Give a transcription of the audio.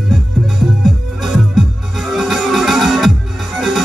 (no speech)